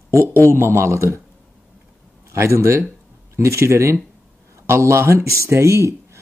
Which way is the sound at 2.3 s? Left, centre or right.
Right.